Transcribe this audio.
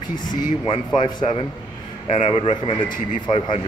PC 157, and I would recommend the TB500.